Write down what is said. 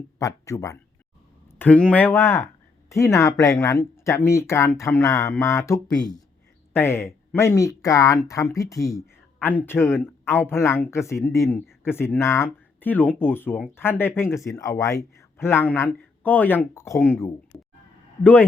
ปัจจุบัน ถึงแม้ว่าที่นาแปลงนั้นจะมีการทำนามาทุกปี แต่ไม่มีการทำพิธีอัญเชิญเอาพลังกสิณดินกสิณน้ำที่หลวงปู่สวงท่านได้เพ่งกสิณเอาไว้ พลังนั้นก็ยังคงอยู่ ด้วย